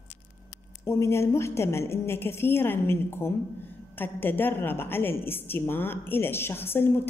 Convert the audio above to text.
ومن المحتمل أن كثيرا منكم قد تدرب على الاستماع إلى الشخص.